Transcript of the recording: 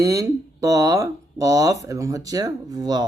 ত, কফ এবং হচ্ছে র।